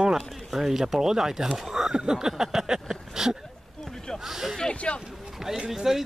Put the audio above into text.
Là. Ouais, il a pas le droit d'arrêter avant. Allez, Driss, allez.